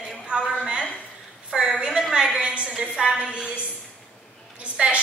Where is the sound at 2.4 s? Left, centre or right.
Right.